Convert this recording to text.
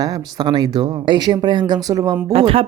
Labs, taka na ido. Ay syempre hanggang sa lumambot. At